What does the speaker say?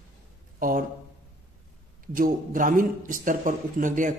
और जो ग्रामीण स्तर पर उपनगरीय।